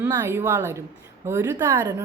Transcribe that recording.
നന്നായി വളരും. ഒരു താരനും.